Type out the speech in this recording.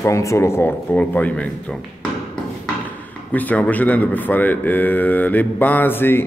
Fa un solo corpo col pavimento. Qui stiamo procedendo per fare le basi.